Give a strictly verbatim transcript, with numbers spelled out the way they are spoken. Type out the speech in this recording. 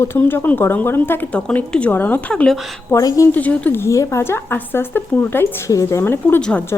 প্রথম যখন গরম গরম থাকে তখন একটু জড়ানো থাকলেও পরে কিন্তু যেহেতু ঘিয়ে ভাজা, আস্তে আস্তে পুরোটাই ছেড়ে দেয়, মানে পুরো ঝরঝর।